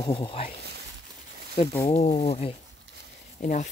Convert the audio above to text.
Good boy. And now.